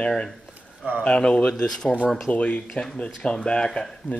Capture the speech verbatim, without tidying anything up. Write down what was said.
There and I don't know what this former employee can, that's coming back, I-